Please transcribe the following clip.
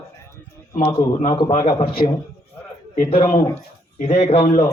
నాకు బాగా పరిచయం. ఇద్దరము ఇదే గ్రౌండ్లో.